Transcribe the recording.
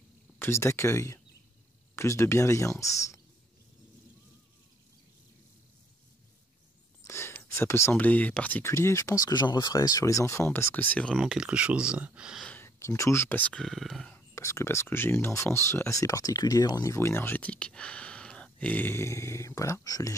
Plus d'accueil, plus de bienveillance. Ça peut sembler particulier, je pense que j'en referai sur les enfants parce que c'est vraiment quelque chose qui me touche, parce que j'ai une enfance assez particulière au niveau énergétique. Et voilà, je l'ai